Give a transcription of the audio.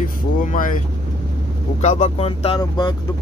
For, mas o caba quando tá no banco do